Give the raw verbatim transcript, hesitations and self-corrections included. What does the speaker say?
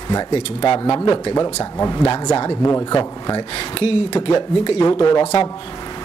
Đấy, để chúng ta nắm được cái bất động sản có đáng giá để mua hay không. Đấy, khi thực hiện những cái yếu tố đó xong.